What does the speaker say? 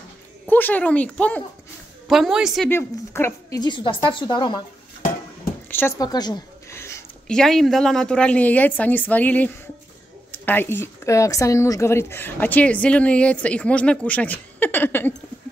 Кушай, Ромик, помой себе. Иди сюда, ставь сюда, Рома. Сейчас покажу. Я им дала натуральные яйца, они сварили. А Оксанин муж говорит, а те зеленые яйца, их можно кушать?